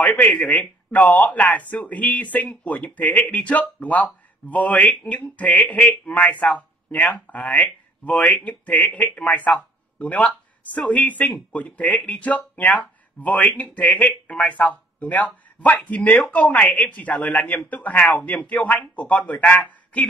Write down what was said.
Nói về gì đấy? Đó là sự hy sinh của những thế hệ đi trước, đúng không? Với những thế hệ mai sau nhé. Đấy, với những thế hệ mai sau, đúng không ạ? Sự hy sinh của những thế hệ đi trước nhé, với những thế hệ mai sau, đúng không? Vậy thì nếu câu này em chỉ trả lời là niềm tự hào, niềm kiêu hãnh của con người ta khi.